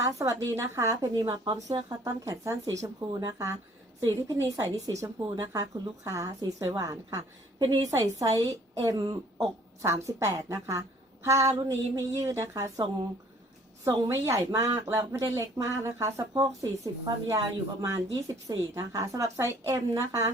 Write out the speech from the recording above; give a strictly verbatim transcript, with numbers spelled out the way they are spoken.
สวัสดีนะคะเพนนีมาพร้อมเสื้อคอตตอนแขนสั้นสีชมพูนะคะ สีที่เพนนีใส่นี่สีชมพูนะคะ คุณลูกค้าสีสวยหวานค่ะ เพนนีใส่ไซส์ M อก สามสิบแปด นะคะ ผ้ารุ่นนี้ไม่ยืดนะคะ ทรง ทรงไม่ใหญ่มากแล้วไม่ได้เล็กมากนะคะ สะโพก สี่สิบ ความยาวอยู่ประมาณ ยี่สิบสี่ นะคะสำหรับไซส์ M นะคะ